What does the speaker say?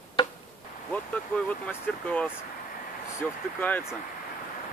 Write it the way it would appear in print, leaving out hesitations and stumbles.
Вот такой вот мастер-класс. Все втыкается.